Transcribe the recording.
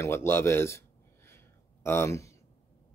What love is.